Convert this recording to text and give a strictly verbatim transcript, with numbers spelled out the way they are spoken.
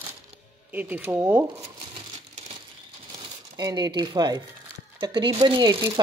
eighty four and eighty five. तकरीबन ये eighty.